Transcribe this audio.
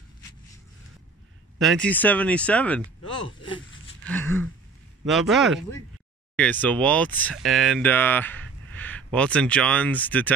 1977. Oh. Not bad. Okay, so Walt and John's detective.